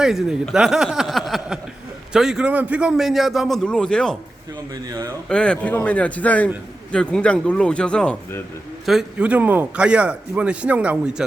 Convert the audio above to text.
지내겠다. 저희 그러면 픽업매니아도 한번 놀러 오세요. 픽업매니아요? 네, 픽업매니아 지사님 저희 공장 놀러 오셔서 네네. 저희 요즘 뭐 가이아 이번에 신형 나온 거 있잖아요.